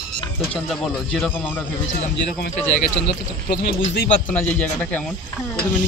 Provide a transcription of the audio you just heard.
তো চন্দ্রা বলো, যেরকম আমরা ভেবেছিলাম যেরকম একটা জায়গা, চন্দ্রা তো প্রথমে বুঝতেই পারতো না যে এই জায়গাটা কেমন। প্রথমে।